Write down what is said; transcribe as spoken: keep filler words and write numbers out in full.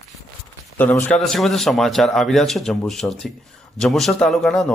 તો નમસ્કાર દર્શક મિત્રો, સમાચાર આવી રહ્યા છે જંબુસરથી. જંબુસર તાલુકાના.